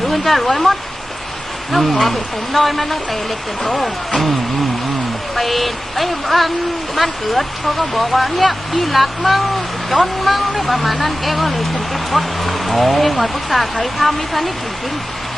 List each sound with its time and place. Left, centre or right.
0.1 s speech: centre
1.7 s speech: centre
5.4 s speech: centre